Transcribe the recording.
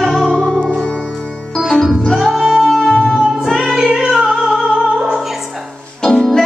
Flow to you. Yes, God.